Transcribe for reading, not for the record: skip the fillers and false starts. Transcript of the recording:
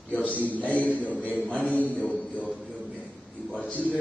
You have seen life, you have made money, you got children.